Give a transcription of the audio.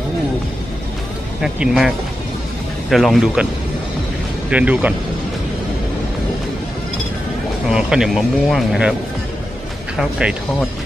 น่ากินมาก เดี๋ยวลองดูก่อน เดินดูก่อน อ๋อข้าวเหนียวมะม่วงนะครับ ข้าวไก่ทอด